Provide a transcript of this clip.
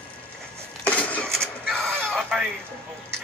I will.